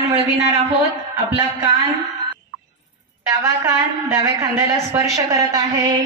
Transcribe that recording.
वळविणार आहोत. आपला कान, डावा कान डाव्या खांद्याला स्पर्श करत आहे.